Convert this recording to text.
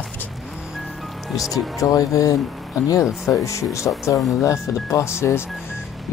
You just keep driving, and yeah, the photo shoot's up there on the left for the buses.